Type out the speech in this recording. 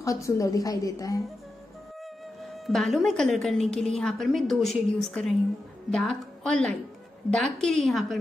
बहुत सुंदर दिखाई देता है। बालों में कलर करने के लिए यहाँ पर मैं दो शेड यूज़ कर रही हूँ, डार्क और लाइट। डार्क के लिए यहाँ पर।